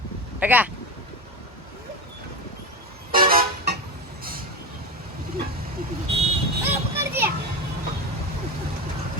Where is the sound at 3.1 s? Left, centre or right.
Right.